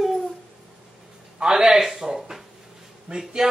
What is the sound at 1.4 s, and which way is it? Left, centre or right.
Speech, centre.